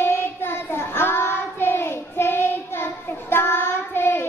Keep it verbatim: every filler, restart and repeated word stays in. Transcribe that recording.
T, A, T, T, T, T.